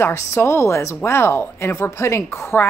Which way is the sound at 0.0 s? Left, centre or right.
Left.